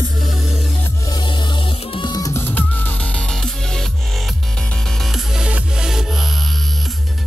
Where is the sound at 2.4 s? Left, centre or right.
Left.